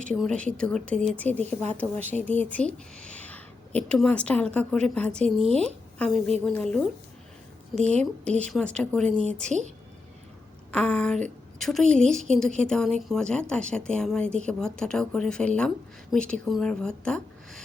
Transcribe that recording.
মিষ্টি কুমড়া সিদ্ধ করতে দিয়েছি, এদিকে ভাতও বসাই দিয়েছি। একটু মাছটা হালকা করে ভাজে নিয়ে আমি বেগুন আলু দিয়ে ইলিশ মাছটা করে নিয়েছি। আর ছোটো ইলিশ কিন্তু খেতে অনেক মজা। তার সাথে আমার এদিকে ভর্তাটাও করে ফেললাম, মিষ্টি কুমড়ার ভর্তা।